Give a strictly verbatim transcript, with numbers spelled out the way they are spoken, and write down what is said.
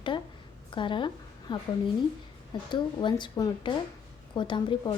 ಖಾರ ಹಾಕ್ಕೊಂಡೀನಿ ಮತ್ತು ಒಂದು ಸ್ಪೂನಷ್ಟು ಕೊತ್ತಂಬರಿ ಪೌಡರ್.